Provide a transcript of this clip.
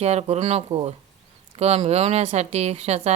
विचार करू नको. मिळवण्यासाठी.